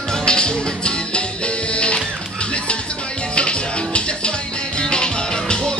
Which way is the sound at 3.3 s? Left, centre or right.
Left.